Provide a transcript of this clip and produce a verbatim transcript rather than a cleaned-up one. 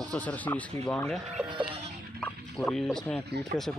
मुख्तसर सी इसकी बांग है। कोई इसमें पीठ पे से।